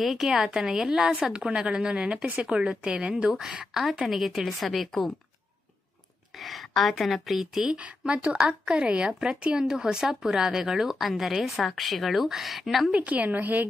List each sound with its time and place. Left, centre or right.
0.0 s a woman's voice: centre; by 3.4 s right
3.4 s speech: centre
6.3 s speech: centre
7.7 s a woman's voice: right; by 12.9 s centre
12.9 s a woman's voice: right